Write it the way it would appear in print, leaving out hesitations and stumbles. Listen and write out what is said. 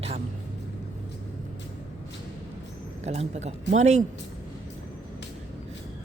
ทำ กำลังประกอบ Morning.